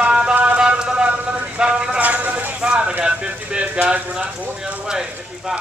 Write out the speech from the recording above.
I got 50 bid, guys. We're not going the other way. 55.